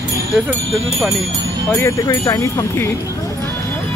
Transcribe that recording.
This is funny. और ये देखो, ये चाइनीज मंकी।